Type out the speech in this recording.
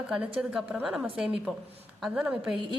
கழிச்சதுக்கு அப்புறம் தான் நம்ம சேமிப்போம். அதுதான் நம்ம இப்போ.